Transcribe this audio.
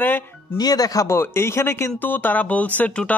নিয়ে দেখাবো। এইখানে কিন্তু তারা বলছে টোটাল।